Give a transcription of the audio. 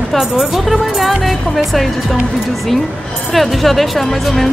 Computador e vou trabalhar, né? Começar a editar um videozinho pra já deixar mais ou menos.